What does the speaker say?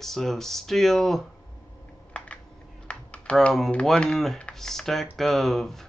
Of steel from one stack of